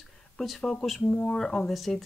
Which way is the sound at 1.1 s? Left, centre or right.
Left.